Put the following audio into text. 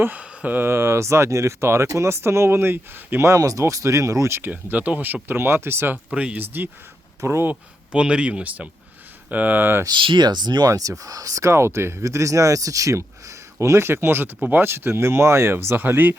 Задній ліхтарик у нас встановлений, і маємо з двох сторін ручки для того, щоб триматися при їзді по нерівностям. Ще з нюансів, скаути відрізняються чим? У них, як можете побачити, немає взагалі.